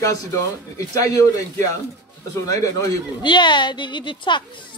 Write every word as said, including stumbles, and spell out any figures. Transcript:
Can sit down. It charge you then care. So now they're not able. Yeah, the the tax.